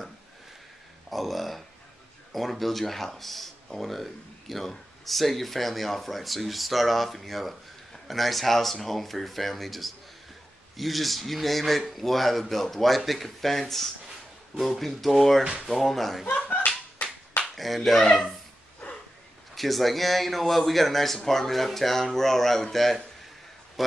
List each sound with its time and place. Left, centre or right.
1.1 s a sound: centre
2.3 s speech: centre
16.3 s slap: left
17.6 s speech: centre
19.5 s speech: centre